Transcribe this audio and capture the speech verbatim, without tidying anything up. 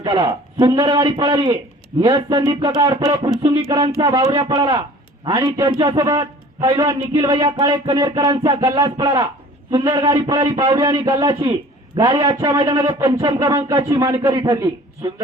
चला. सुंदर गाडी पळाली. यस संदीप काका अडपळे फुरसुंगीकरांचा बावऱ्या पळाला आणि त्यांच्यासोबत पैलवान निखिल भैया काळे कनेरकरांचा गल्लास पळाला. सुंदर गाडी पळाली बावऱ्या आणि गल्लाची. गाडी आजच्या मैदानामध्ये पंचम क्रमांकाची मानकरी ठरली. सुंदर.